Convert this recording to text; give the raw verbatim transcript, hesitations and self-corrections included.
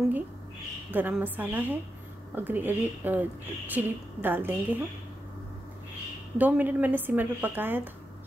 गरम मसाला है और ग्रेवी चिली डाल देंगे हम। दो मिनट मैंने सिमर पे पकाया था।